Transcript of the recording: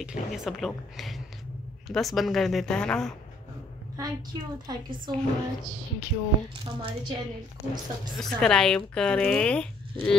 देख लेंगे सब लोग। बस बंद कर देते हैं ना। Thank you, thank you so much. Thank you. हमारे चैनल को सब्सक्राइब करें।